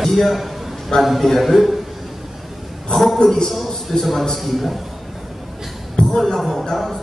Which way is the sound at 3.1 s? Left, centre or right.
Left.